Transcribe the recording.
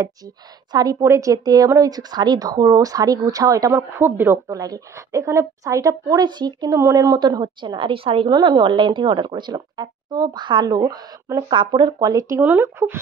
শাড়ি পরে যেতে আমার ওই শাড়ি ধরো, শাড়ি গুছাও, এটা আমার খুব বিরক্ত লাগে। এখানে শাড়িটা পরেছি কিন্তু মনের মতন হচ্ছে না। আর এই শাড়িগুলো না আমি অনলাইন থেকে অর্ডার করেছিলাম, এত ভালো, মানে কাপড়ের কোয়ালিটিগুলো না খুব।